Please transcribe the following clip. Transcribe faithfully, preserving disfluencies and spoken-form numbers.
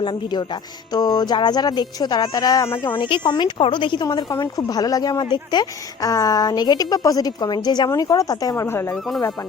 ভিডিওটা। তো যারা যারা দেখছো তারা তারা আমাকে অনেকেই কমেন্ট করো, দেখি তোমাদের কমেন্ট খুব ভালো লাগে আমার দেখতে। নেগেটিভ বা পজিটিভ কমেন্ট যে যেমনই করো তাতে আমার ভালো লাগে, কোনো ব্যাপার।